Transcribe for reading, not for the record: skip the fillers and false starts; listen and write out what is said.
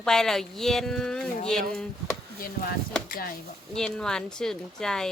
ไปแล้วเย็น เย็น เย็นหวานชื่นใจบ่ เย็นหวานชื่นใจ